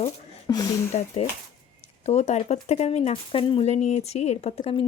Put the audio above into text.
দিনটাতে। তো তারপর থেকে আমি নাক কান মুলে নিয়েছি। এরপর থেকে আমি।